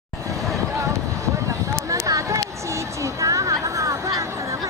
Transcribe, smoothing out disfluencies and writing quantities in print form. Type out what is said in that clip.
我们把队旗举高，好不好？不然可能会。